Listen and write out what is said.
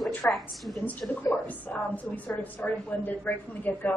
Attract students to the course. So we sort of started blended right from the get-go.